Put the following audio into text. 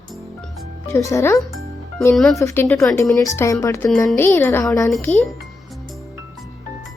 చూసారా, Minimum 15 to 20 minutes time పడుతుందండి ఇలా రావడానికి.